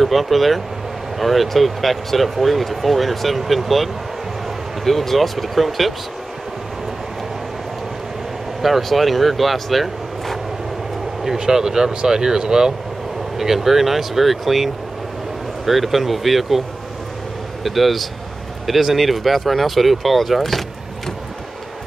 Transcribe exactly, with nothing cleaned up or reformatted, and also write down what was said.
Bumper there. Already tow package set up for you with your four inner seven pin plug, the dual exhaust with the chrome tips, power sliding rear glass there. Give you a shot at the driver's side here as well. Again, very nice, very clean, very dependable vehicle. It does, it is in need of a bath right now, so I do apologize.